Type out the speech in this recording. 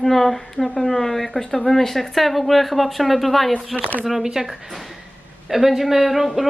Na pewno jakoś to wymyślę. Chcę w ogóle chyba przemeblowanie troszeczkę zrobić, jak będziemy.